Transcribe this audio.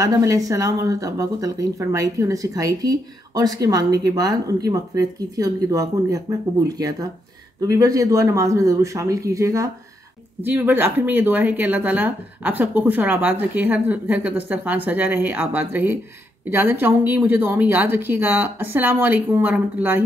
आदम अलैहिस्सलाम और हज़रत हव्वा को तलक़ीन फरमाई थी, उन्हें सिखाई थी और इसके मांगने के बाद उनकी मग़फ़िरत की थी और उनकी दुआ को उनके हक़ में कबूल किया था। तो वीवर्स, ये दुआ नमाज में ज़रूर शामिल कीजिएगा। जी वीवर्स, आखिर में ये दुआ है कि अल्लाह ताला आप सबको खुश और आबाद रखे, हर घर का दस्तरखान सजा रहे, आबाद रहे। इजाज़त चाहूँगी, मुझे दुआ में याद रखिएगा। अस्सलामु अलैकुम वरहमतुल्लाहि।